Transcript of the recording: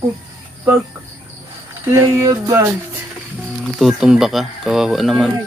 Pag layabas. Tutumba ka. Kawawa naman.